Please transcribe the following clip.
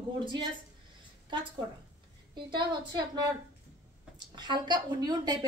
Gorgeous কাজ করা। এটা হচ্ছে আপনার হালকা অনিয়ন টাইপের।